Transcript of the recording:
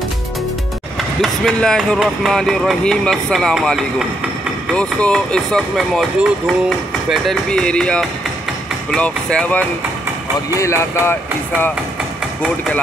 बिस्मिल्लाहिर्रहमानिर्रहीम, अस्सलाम वालेकुम। दोस्तों, इस वक्त मैं मौजूद हूँ federal B area block 7 और ये इलाका ईसा गोट कहलाता।